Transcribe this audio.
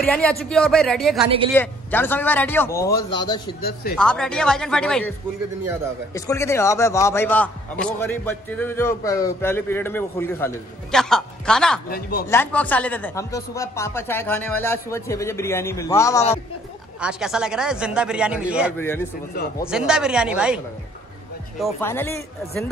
बिरयानी आ चुकी है और भाई रेडी है खाने के लिए। जानू स्वामी भाई रेडी हो? बहुत ज्यादा शिद्दत से। आप रेडी है भाईजान? फैटी भाई स्कूल के दिन याद आ गए। स्कूल के दिन, वाह भाई वाह भाई वाह। हम वो गरीब बच्चे थे जो पहले पीरियड में वो खोल के खा लेते थे। क्या खाना लंच बॉक्स खा लेते थे। हम तो सुबह पापा चाय खाने वाले, आज सुबह 6 बजे बिरयानी मिल। वाह वाह वाह। आज कैसा लग रहा है? जिंदा बिरयानी मिली है। बिरयानी सुबह सुबह जिंदा बिरयानी भाई। तो फाइनली जिंदा।